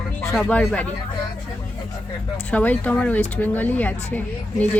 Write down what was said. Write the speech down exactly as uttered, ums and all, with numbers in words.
সবার বাড়ি। সবাই তো আমার ওয়েস্ট বেঙ্গলেই আছে নিজের।